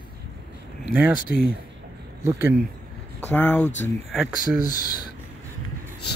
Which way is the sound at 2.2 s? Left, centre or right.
Centre.